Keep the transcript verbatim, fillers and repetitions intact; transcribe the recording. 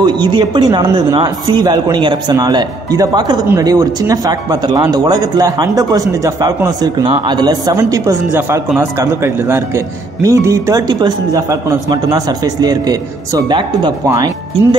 இது எப்படி நடந்ததுன்னா சி வால்கோனிக் எரப்ஷனால. இதை பார்க்கறதுக்கு முன்னாடி ஒரு சின்ன ஃபேக்ட் பார்த்துடலாம். அந்த உலகத்தில் hundred percentage of volcanoes இருக்குன்னா அதில் seventy percentage of volcanoes கடற்கரையில் தான் இருக்குது. மீதி thirty percentage of volcanoes மட்டும் தான் சர்ஃபேஸ்லேயே இருக்குது. So back to the point. இந்த